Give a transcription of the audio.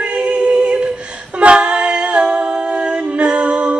Reap, my Lord, no.